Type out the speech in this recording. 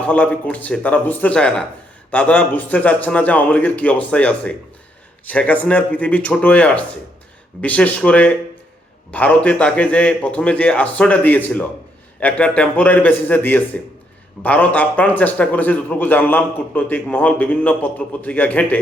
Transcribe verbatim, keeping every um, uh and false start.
লাফালাফি করছে, তারা বুঝতে চায় না, তারা বুঝতে চাচ্ছে না যে আওয়ামী লীগের কী অবস্থায় আছে। শেখ হাসিনার পৃথিবী ছোট হয়ে আসছে। বিশেষ করে ভারতে তাকে যে প্রথমে যে আশ্রয়টা দিয়েছিল, একটা টেম্পোরারি বেসিসে দিয়েছে। ভারত আপ্রাণ চেষ্টা করেছে, যতটুকু জানলাম কূটনৈতিক মহল, বিভিন্ন পত্রপত্রিকা ঘেঁটে।